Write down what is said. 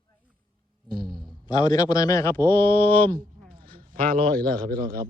สวัสดีครับคุณนายแม่ครับผม พารออีกแล้วครับพี่น้องครับ